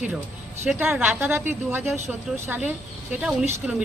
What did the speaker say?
ছিল, সেটা রাতারাতি 2017 সালে সেটা 19 কিলোমিটার।